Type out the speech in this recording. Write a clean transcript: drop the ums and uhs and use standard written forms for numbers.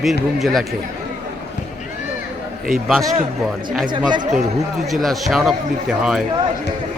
বীরভূম জেলাকে। এই বাস্কেটবল একমাত্র হুগলি জেলার শেওড়াফুলিতে হয়।